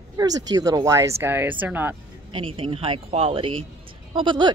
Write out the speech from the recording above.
There's a few little wise guys. They're not anything high quality. Oh, but look,